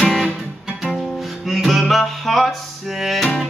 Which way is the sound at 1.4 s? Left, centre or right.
Centre.